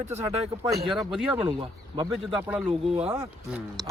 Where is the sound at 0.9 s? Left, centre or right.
Centre.